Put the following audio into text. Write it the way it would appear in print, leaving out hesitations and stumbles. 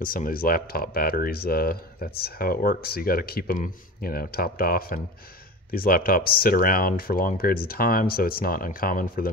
With some of these laptop batteries, that's how it works. You got to keep them, topped off, and these laptops sit around for long periods of time, so it's not uncommon for them.